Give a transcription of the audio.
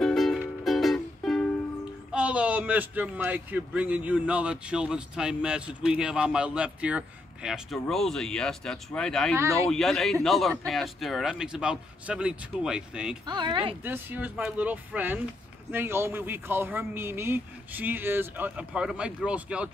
Hello, Mr. Mike here, bringing you another Children's Time message. We have on my left here, Pastor Rosa. Yes, that's right. I know yet another pastor. That makes about 72, I think. All right. And this here is my little friend, Naomi. We call her Mimi. She is a part of my Girl Scout.